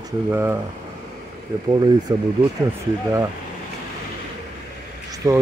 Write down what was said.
Da je porodica budućnosti, da što